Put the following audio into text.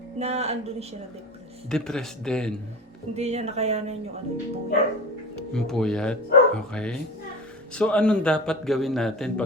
Na andun siya na depressed. Depressed din. Hindi niya nakayanan yung ano, yung puyat. Yung puyat. Okay. So, anong dapat gawin natin pag